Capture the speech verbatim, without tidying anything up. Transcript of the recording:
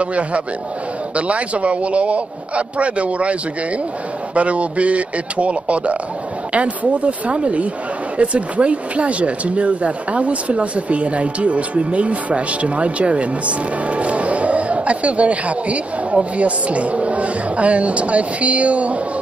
We are having. The likes of Awolowo, I pray they will rise again, but it will be a tall order. And for the family, it's a great pleasure to know that Awo's philosophy and ideals remain fresh to Nigerians. I feel very happy, obviously, and I feel.